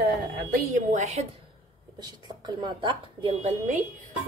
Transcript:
عظيم واحد باش يطلق المذاق ديال الغلمي.